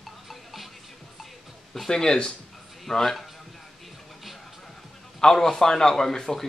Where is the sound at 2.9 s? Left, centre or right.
Centre.